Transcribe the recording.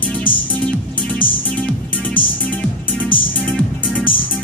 (no speech)